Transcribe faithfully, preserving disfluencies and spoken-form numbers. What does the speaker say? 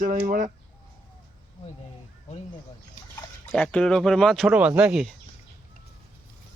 আমি মারা। এক কিলোর ওপরে মাছ, ছোটো মাছ নাকি?